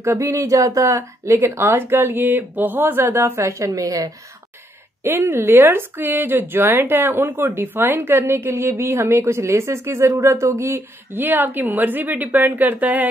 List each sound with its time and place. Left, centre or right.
0.0 s speech: right
3.3 s a woman's voice: right
5.0 s a woman's voice: right
7.6 s a woman's voice: right
7.9 s speech: right
11.1 s a woman's voice: right